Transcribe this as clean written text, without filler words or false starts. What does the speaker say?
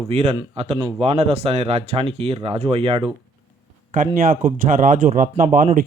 వీరన్. అతను వానరస్ అనే రాజ్యానికి రాజు అయ్యాడు. కన్యాకుబ్జ రాజు రత్నభానుడికి.